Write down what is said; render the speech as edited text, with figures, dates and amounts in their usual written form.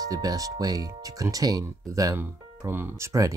The best way to contain them from spreading.